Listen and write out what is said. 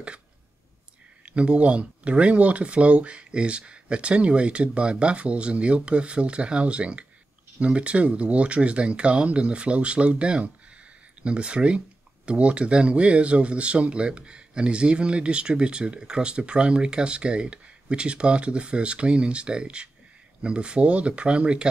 Number 1. The rainwater flow is attenuated by baffles in the upper filter housing. Number 2. The water is then calmed and the flow slowed down. Number 3. The water then weirs over the sump lip and is evenly distributed across the primary cascade, which is part of the first cleaning stage. Number 4. The primary